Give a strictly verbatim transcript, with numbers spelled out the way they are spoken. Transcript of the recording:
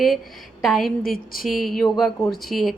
Time দিচ্ছি, যোগা করছি।